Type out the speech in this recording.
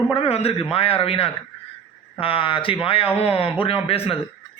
படமே வந்திருக்கு மாயா ரவீனாக்கு. மாயாவும் பூர்ணிமாவும் பேசுனது.